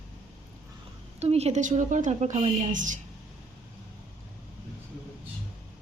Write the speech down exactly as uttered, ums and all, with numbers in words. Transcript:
তুমি খেতে শুরু করো, তারপর খাবার নিয়ে আসছি।